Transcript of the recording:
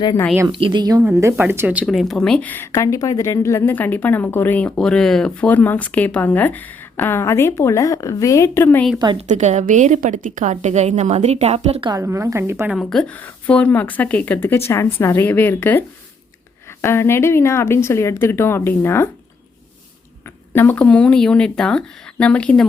நயம் இதையும் வந்து படித்து வச்சுக்கணும் எப்போவுமே. கண்டிப்பாக இது ரெண்டுலேருந்து கண்டிப்பாக நமக்கு ஒரு 4 மார்க்ஸ் கேட்பாங்க. அதே போல் வேற்றுமைப்படுத்துக, வேறுபடுத்தி காட்டுக, இந்த மாதிரி டேப்லர் காலம்லாம் கண்டிப்பாக நமக்கு 4 மார்க்ஸாக கேட்கறதுக்கு சான்ஸ் நிறையவே இருக்குது. நெடுவினா அப்படின்னு சொல்லி எடுத்துக்கிட்டோம் அப்படின்னா நமக்கு 3 யூனிட் தான். நமக்கு இந்த